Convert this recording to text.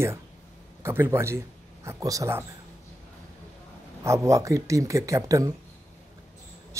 कपिल पाजी, आपको सलाम है। आप वाकई टीम के कैप्टन।